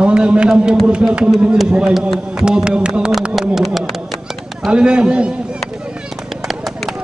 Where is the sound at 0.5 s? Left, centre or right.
Centre.